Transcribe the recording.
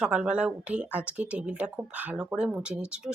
সকালবেলা উঠেই আজকে টেবিলটা খুব ভালো করে মুছে নিচ্ছি।